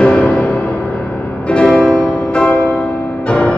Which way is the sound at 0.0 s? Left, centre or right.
Centre.